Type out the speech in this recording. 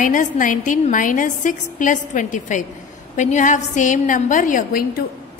Minus 19 minus 6 plus 25. When you have same number, you are going to